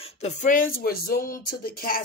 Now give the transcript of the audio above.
The friends were zoomed to the castle.